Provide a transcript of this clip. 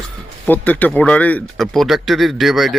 প্রত্যেকটা প্রোডাক্টেরই day by day.